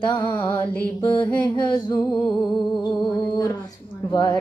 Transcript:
तालिब है हजूर।